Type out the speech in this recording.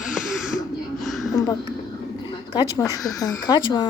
Bak. Kaçma şuradan, kaçma.